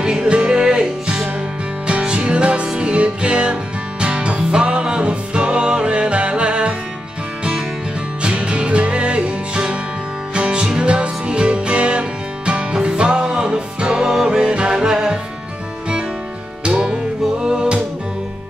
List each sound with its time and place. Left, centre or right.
0.0 s music: centre
8.2 s music: right
16.6 s music: right